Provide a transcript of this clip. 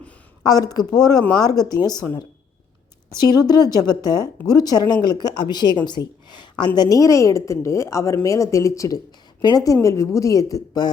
அவருக்கு போகிற மார்க்கத்தையும் சொன்னார். ஸ்ரீ ருத்ர ஜபத்தை குரு சரணங்களுக்கு அபிஷேகம் செய். அந்த நீரை எடுத்துட்டு அவர் மேலே தெளிச்சிடு. பிணத்தின் மேல் விபூதியை.